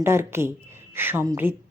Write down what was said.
ভাণ্ডারকে সমৃদ্ধ।